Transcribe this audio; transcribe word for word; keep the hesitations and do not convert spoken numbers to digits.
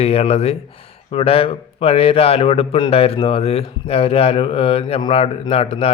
ചെയ്യാനുള്ളത്. ഇവിടെ പഴയൊരു ആലുവടുപ്പ് ഉണ്ടായിരുന്നു. അത് അവർ ആലു നമ്മളെ നാട്ടിൽ നിന്ന്.